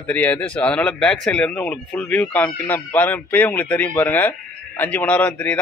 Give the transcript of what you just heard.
தெரியாது. ஸோ அதனால் பேக் சைட்லேருந்து உங்களுக்கு ஃபுல் வியூ காமிக்கணும்னா பாருங்கள், இப்போயே உங்களுக்கு தெரியும் பாருங்கள், 5 மணி நேரம் தெரியுது.